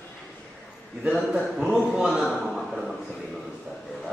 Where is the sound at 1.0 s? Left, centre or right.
Centre.